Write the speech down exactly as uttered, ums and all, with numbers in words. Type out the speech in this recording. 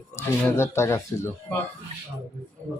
তিন হাজার টাকা ছিল।